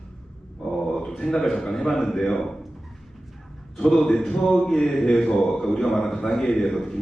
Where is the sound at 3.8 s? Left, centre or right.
Centre.